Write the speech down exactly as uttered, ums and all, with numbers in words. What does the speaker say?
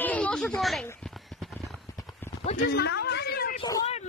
Close recording. What does No, record.